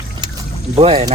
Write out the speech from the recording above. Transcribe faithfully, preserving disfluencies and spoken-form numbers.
Bueno.